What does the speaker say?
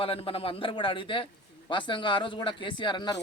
మనం అందరూ కూడా అడిగితే వాస్తవంగా ఆ రోజు కూడా కేసీఆర్ అన్నారు.